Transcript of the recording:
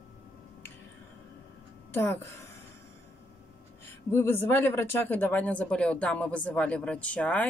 Так. Вы вызывали врача, когда Ваня заболел? Да, мы вызывали врача.